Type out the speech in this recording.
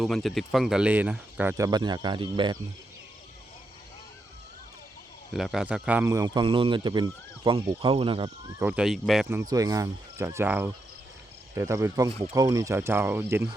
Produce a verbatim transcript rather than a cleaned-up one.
มันจะติดฝั่งทะเลนะก็จะบรรยากาศอีกแบบนึง แล้วก็ถ้าข้ามเมืองฝั่งนู้นก็จะเป็นฝั่งภูเขานะครับ ก็จะอีกแบบนึงสวยงามเช้าๆ แต่ถ้าเป็นฝั่งภูเขานี่เช้าๆเย็น